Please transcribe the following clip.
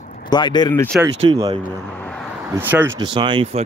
Like that in the church too, like, you know, the church the same fucking.